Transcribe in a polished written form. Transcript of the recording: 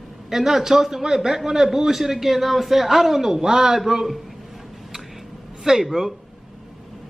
And now Charleston White back on that bullshit again, you know what I'm saying? I don't know why, bro. Say, bro.